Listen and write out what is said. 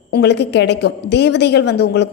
உங்களுக்கு கிடைக்கும். தேவதைகள் வந்து உங்களுக்கு